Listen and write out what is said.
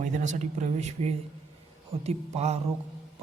मैदानासाठी प्रवेश फी होती रोख.